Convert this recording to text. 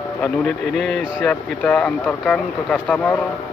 Dan unit ini siap kita antarkan ke customer.